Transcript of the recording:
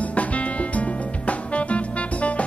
(no speech)